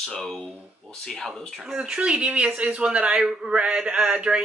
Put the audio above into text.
So we'll see how those turn out. The Truly Devious is one that I read during